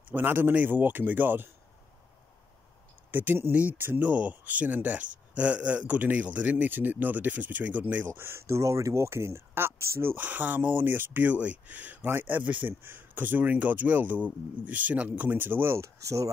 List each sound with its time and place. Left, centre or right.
0.1 s speech: right
3.1 s speech: right